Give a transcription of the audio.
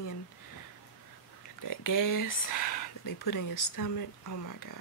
And that gas that they put in your stomach, oh my god.